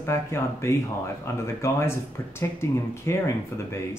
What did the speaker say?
Backyard beehive under the guise of protecting and caring for the bees.